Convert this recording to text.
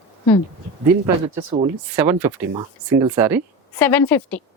దీని ప్రైస్ వచ్చేసి ఓన్లీ 750 మా, సింగిల్ శారీ. 750.